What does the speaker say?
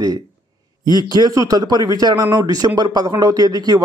ఈ కేసు తదుపరి విచారణను డిసెంబర్ 11వ తేదీకి.